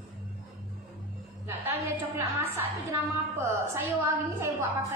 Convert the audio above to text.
Nak tanya coklat masak tu jenama apa? Saya hari ni saya buat pakai.